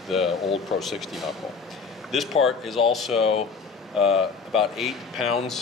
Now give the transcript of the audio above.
The old Pro 60 knuckle. This part is also about 8 pounds.